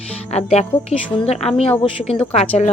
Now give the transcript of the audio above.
আর দেখো কি সুন্দর, আমি অবশ্য কিন্তু কাঁচা।